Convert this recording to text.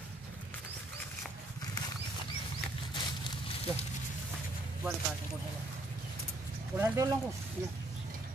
Boleh, Pak, boleh. Boleh, dia lang. Iya.